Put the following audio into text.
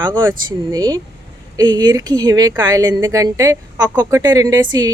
బాగా వచ్చింది. ఈ ఇయర్కి ఇవే కాయలు, ఎందుకంటే ఒక్కొక్కటే రెండేసి.